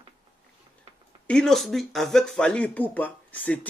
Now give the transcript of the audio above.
Innoss'B avec Fally Ipupa, c'est.